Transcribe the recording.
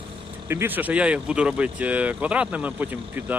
Тим більше, що я їх буду робити квадратними, потім під